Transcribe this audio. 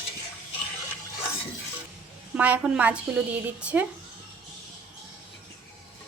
মা এখন মাছগুলো দিয়ে দিচ্ছে।